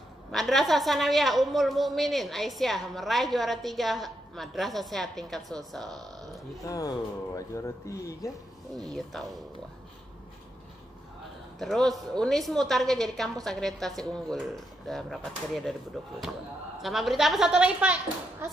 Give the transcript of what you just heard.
Madrasah Sanawiyah Ummul Mukminin Aisyah meraih juara 3 Madrasah Sehat tingkat Sulsel. Itu juara 3. Iya tahu. Terus Unismuh target jadi kampus akreditasi unggul dalam rapat kerja 2022. Sama berita apa satu lagi, Pak?